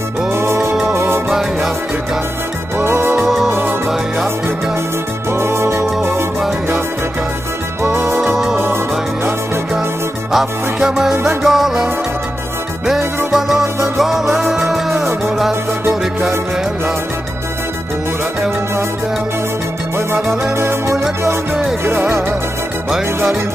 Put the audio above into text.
Oh, mãe África, oh, mãe África, oh, mãe África, oh, mãe África, África, mãe de Angola, negro valor de Angola, mulata, cor e canela, pura é uma tela, mãe Madalena é mulher tão negra, mãe da linda.